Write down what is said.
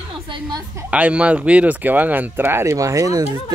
Hay más güiros que van a entrar, imagínense.